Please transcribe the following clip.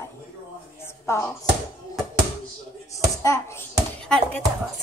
Balls. I didn't get that one.